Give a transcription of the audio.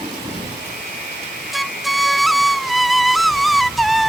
(no speech)